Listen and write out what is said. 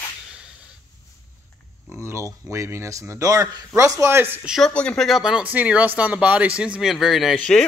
A little waviness in the door. Rust-wise, sharp looking pickup. I don't see any rust on the body. Seems to be in very nice shape.